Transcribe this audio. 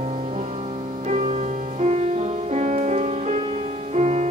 (no speech)